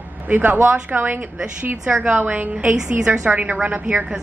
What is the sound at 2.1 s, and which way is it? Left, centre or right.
A woman's voice, right.